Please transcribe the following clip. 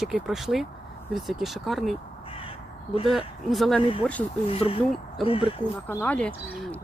Пройшли. Дивіться, який шикарний. Буде зелений борщ. Зроблю рубрику на каналі.